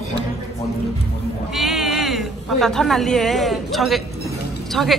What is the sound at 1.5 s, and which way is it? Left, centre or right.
Speech, centre.